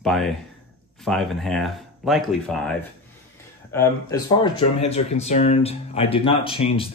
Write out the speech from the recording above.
by 5.5, likely 5. As far as drumheads are concerned, I did not change